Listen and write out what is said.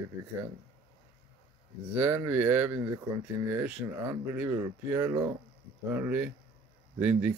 Significant. Then we have in the continuation, unbelievable PLO, apparently the indication.